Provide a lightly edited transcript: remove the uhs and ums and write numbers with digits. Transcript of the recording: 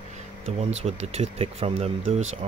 The ones with the toothpick from them, those